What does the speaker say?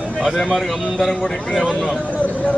అదే మరి అందరం కూడా ఇక్కడే ఉన్నాం.